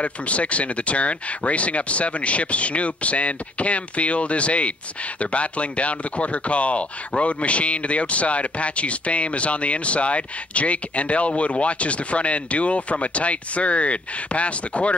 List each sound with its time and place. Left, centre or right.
0.0 s speech: left